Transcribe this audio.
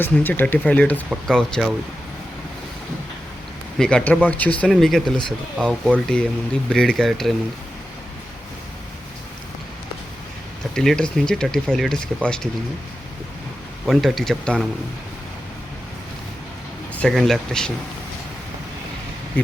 నుంచి 35 లీటర్స్ పక్కా వచ్చే ఆవు ఇది. మీకు అట్టర్ బాక్స్ చూస్తేనే మీకే తెలుస్తుంది ఆవు క్వాలిటీ ఏముంది, బ్రీడ్ క్యారెక్టర్ ఏముంది. 30 లీటర్స్ నుంచి 35 లీటర్స్ కెపాసిటీ దీన్ని. 130 చెప్తాను మనం. Second lactation.